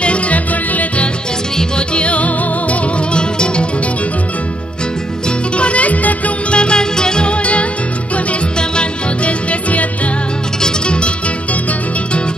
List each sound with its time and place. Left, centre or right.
0.0 s music: left
3.1 s music: left
5.6 s music: left
6.5 s music: left